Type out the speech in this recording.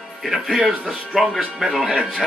It appears the strongest metalheads